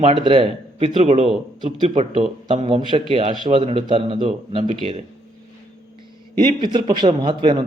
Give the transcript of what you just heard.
ಮಾಡಿದರೆ ಪಿತೃಗಳು ತೃಪ್ತಿಪಟ್ಟು ತಮ್ಮ ವಂಶಕ್ಕೆ ಆಶೀರ್ವಾದ ನೀಡುತ್ತಾರೆ ಅನ್ನೋದು ನಂಬಿಕೆ ಇದೆ. ಈ ಪಿತೃಪಕ್ಷದ ಮಹತ್ವ ಏನು?